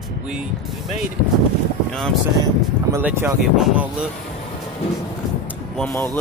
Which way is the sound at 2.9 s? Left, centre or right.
Centre.